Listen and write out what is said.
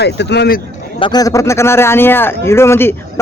तर तुम्हाला मी दाखवण्याचा प्रयत्न करणार आहे आणि या व्हिडिओमध्ये.